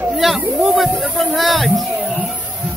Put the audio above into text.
Yeah, move it from here.